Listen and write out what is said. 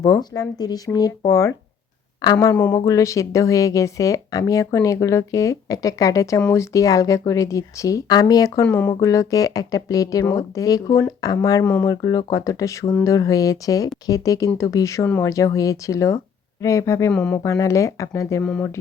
আসলাম 30 minute পর আমার মোমোগুলো সিদ্ধ হয়ে গেছে। আমি এখন এগুলোকে একটা কাঁটা চামচ দিয়ে আলগা করে দিচ্ছি। আমি এখন মোমোগুলোকে একটা প্লেটের মধ্যে, দেখুন আমার মোমোগুলো কতটা সুন্দর হয়েছে, খেতে কিন্তু ভীষণ মজা হয়েছিল। এভাবে মোমো বানালে আপনাদের মোমোটি।